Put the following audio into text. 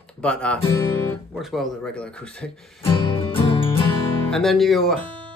But works well with a regular acoustic. And then you.